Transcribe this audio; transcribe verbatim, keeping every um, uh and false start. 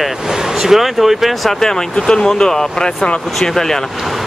Sicuramente voi pensate, ma in tutto il mondo apprezzano la cucina italiana.